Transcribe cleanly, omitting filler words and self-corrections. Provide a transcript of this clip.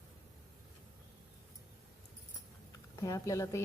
हे आपल्याला ते.